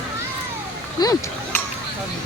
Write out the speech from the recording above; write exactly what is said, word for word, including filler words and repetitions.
Hmm.